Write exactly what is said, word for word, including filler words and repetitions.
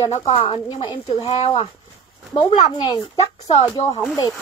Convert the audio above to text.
Giờ nó còn nhưng mà em trừ hao à. bốn mươi lăm ngàn, chắc sờ vô không đẹp.